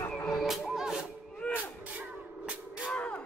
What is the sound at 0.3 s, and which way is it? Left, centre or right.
Music, centre.